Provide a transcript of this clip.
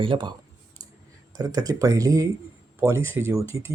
पहिलं पाहू. तर त्यातली पहिली पॉलिसी जी होती ती.